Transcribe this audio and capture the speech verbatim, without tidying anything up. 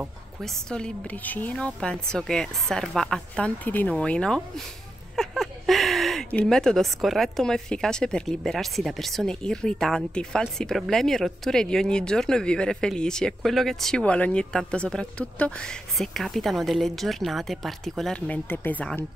Questo libricino penso che serva a tanti di noi, no? Il metodo scorretto ma efficace per liberarsi da persone irritanti, falsi problemi e rotture di ogni giorno e vivere felici. È quello che ci vuole ogni tanto, soprattutto se capitano delle giornate particolarmente pesanti.